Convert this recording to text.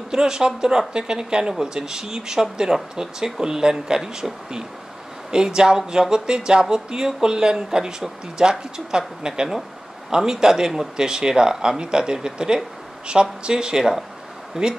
রুদ্র শব্দের অর্থ এখানে কেন বলছেন? শিব শব্দের অর্থ হচ্ছে কল্যাণকারী শক্তি। এই জগতে যাবতীয় কল্যাণকারী শক্তি যা কিছু থাকুক না কেন, আমি তাদের মধ্যে সেরা, আমি তাদের ভেতরে সবচেয়ে সেরা।